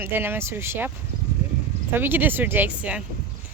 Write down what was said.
Deneme sürüşü yap. Tabii ki de süreceksin.